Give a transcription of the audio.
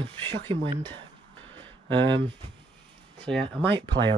Shocking wind. So yeah, I might play